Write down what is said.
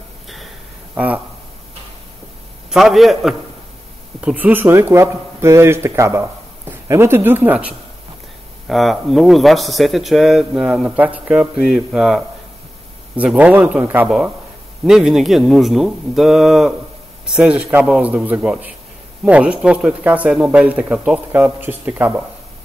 Това ви е подслушване, когато прережете кабела. А имате друг начин. Много от вас ще се сетят, че на практика при заголването на кабела не винаги е нужно да срежеш кабела, за да го заголиш. Можеш, просто е така, все едно белите картоф, така да почистите кабела.